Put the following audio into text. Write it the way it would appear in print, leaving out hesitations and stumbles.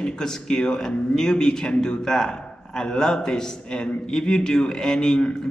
Technical skill and newbie can do that. I love this. And if you do any